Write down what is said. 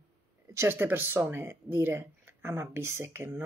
certe persone dire: ah, ma Bisseck no.